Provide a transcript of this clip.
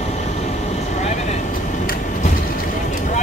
Driving it.